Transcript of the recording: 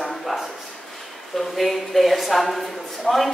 Classes. So there are some difficulties. Only.